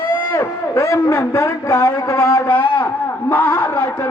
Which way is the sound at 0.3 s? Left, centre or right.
Left.